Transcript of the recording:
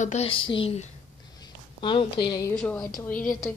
The best thing, I don't play the usual. I deleted the